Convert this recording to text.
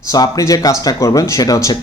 so আপনি যে কাজটা করবেন সেটা হচ্ছে